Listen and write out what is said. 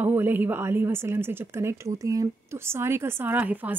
अलैहि वसल्लम से जब कनेक्ट होते हैं तो सारे का सारा हिफाजत।